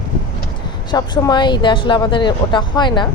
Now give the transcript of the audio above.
সব সময় ঈদে আসলে আমাদের ওটা হয় না।